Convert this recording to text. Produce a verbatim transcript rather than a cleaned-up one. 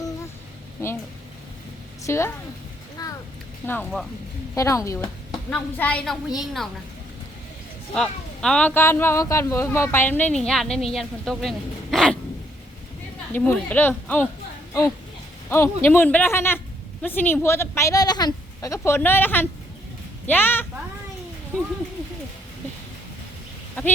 นี่ เชื้อ น้องบ่ใช่น้องวิวอะ น้องผู้ชายน้องผู้หญิงน้องนะ เอาเอามาก่อนว่ามาก่อนบ่บ่ไปนำได้นี่ญาติได้นี่ญาติฝนตกได้นี่ฮั่น อย่าหมุนไปเด้อเอาเอา เอาอย่าหมุนไปแล้วฮันนะมันสิหนีผัวจะไปเลยแล้วฮันไปกับฝนเลยแล้วฮัน อย่า ไป